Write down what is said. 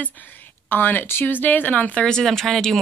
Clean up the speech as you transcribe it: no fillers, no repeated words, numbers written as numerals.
On Tuesdays and on Thursdays, I'm trying to do